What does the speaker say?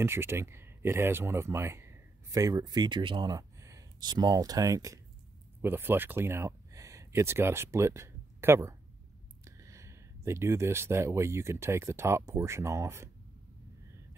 Interesting, it has one of my favorite features on a small tank with a flush cleanout. It's got a split cover. They do this that way you can take the top portion off.